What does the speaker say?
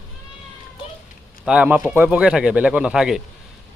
তাই আমাৰ পকৰে পকৰে থাকে, বেলেগত নাথাকে।